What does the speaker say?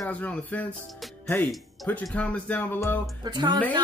Guys are on the fence. Hey, put your comments down below.